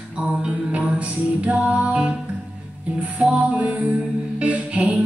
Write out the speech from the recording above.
On the mossy dock and falling.